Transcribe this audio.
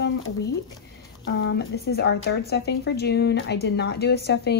Week. This is our third stuffing for June. I did not do a stuffing.